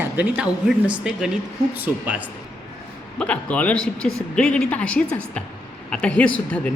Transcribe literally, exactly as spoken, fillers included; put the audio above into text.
गणित अवघड नसते, गणित खूप सोपं असते. बघा, स्कॉलरशिपचे सगळे गणित असेच असतात. आता हे सुद्धा गणित.